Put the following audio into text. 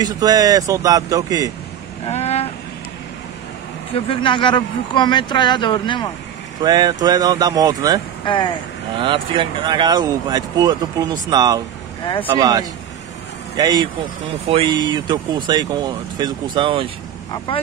Tu é soldado, tu é o quê? É. Que eu fico na garupa, fico com uma metralhadora, né, mano? Tu é da moto, né? É. Ah, tu fica na garupa, aí tu pula no sinal. É, sim. Pra baixo. E aí, como foi o teu curso aí? Tu fez o curso aonde? Rapaz,